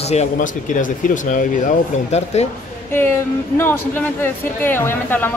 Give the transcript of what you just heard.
Si hay algo más que quieras decir o se me ha olvidado preguntarte. No, simplemente decir que obviamente hablamos.